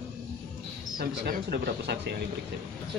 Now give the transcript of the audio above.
Sampai sekarang sudah berapa saksi yang diperiksa?